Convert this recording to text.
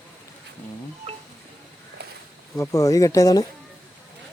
അപ്പോൾ ഈ കെട്ടേതാണ്?